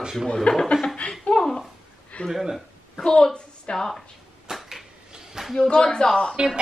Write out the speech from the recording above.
She wanted a watch. What? Brilliant, isn't it? Cornstarch. Your dress. God's art.